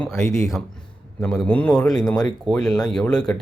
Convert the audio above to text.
ஐதீகம். நமது முன்னோர்கள் இந்த மாதிரி கோயிலெல்லாம் எவ்வளோ கட்டி.